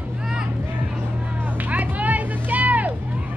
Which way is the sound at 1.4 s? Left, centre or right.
Right.